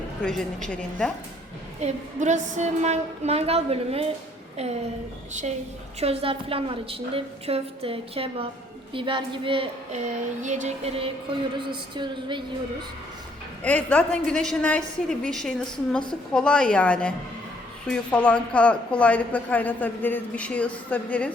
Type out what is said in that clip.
Projenin içeriğinde? Burası mangal bölümü. Közler falan var içinde. Köfte, kebap, biber gibi yiyecekleri koyuyoruz, ısıtıyoruz ve yiyoruz. Evet, zaten güneş enerjisiyle bir şeyin ısınması kolay yani. Suyu falan kolaylıkla kaynatabiliriz, bir şeyi ısıtabiliriz.